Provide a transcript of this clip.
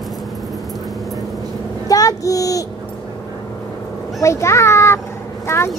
Doggy! Wake up! Doggy.